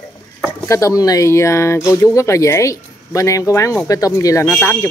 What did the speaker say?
Cái tum này cô chú rất là dễ. Bên em có bán một cái tum gì là nó 80.